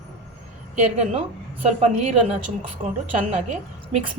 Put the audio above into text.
ಎರಡನ್ನು ಸ್ವಲ್ಪ ನೀರನ್ನು ಚುಮುಕಿಸ್ಕೊಂಡು ಚೆನ್ನಾಗಿ ಮಿಕ್ಸ್.